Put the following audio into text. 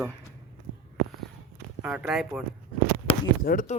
આ ટ્રાયપોડ એ જડતું.